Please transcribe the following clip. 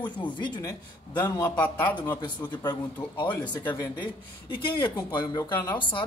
Último vídeo, né, dando uma patada numa pessoa que perguntou: olha, você quer vender? E quem acompanha o meu canal sabe.